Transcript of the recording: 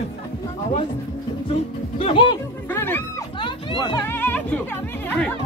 1, 2, 3, move! Finish! 1, 2, 3.